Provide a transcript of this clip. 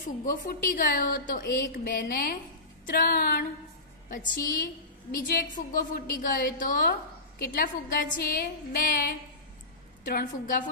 ફુગ્ગો ફૂટી ગયો તો 1, 2 ને 3. પછી બીજો એક ફુગ્ગો ફૂટી ગયો તો કેટલા ફુગ્ગા છે? 2. 3 ફુગ્ગા.